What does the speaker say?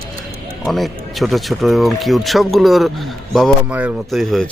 অনেক ছোট ছোট এবং কিউট, সবগুলোর বাবা মায়ের মতোই হয়েছে।